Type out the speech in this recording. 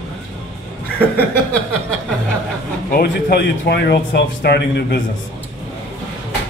What would you tell your 20-year-old self starting a new business?